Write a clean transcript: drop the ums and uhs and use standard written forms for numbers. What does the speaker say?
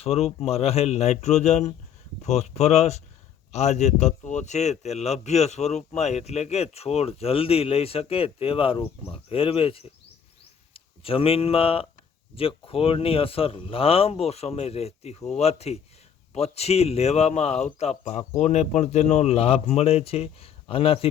સ્વરૂપમાં રહેલ nitrogen, phosphorus આ જે તત્વો છે તે લભ્ય સ્વરૂપમાં, એટલે કે છોડ જલ્દી લઈ શકે તેવા રૂપમાં ફેરવે છે. જમીનમાં જે ખોળની અસર લાંબો સમય રહેતી હોવાથી પછી લેવામાં આવતા પાકોને પણ તેનો લાભ મળે છે. આનાથી.